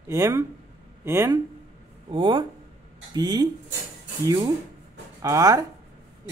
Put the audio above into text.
M N O P Q R।